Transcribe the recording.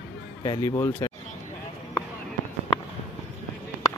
पहली ball set.